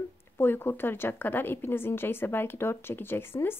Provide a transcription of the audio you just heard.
Boyu kurtaracak kadar, ipiniz ince ise belki 4 çekeceksiniz.